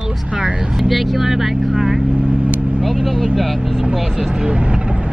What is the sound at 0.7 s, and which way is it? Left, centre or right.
Speech, centre.